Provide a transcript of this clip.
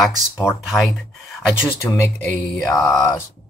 Sport type. I choose to make a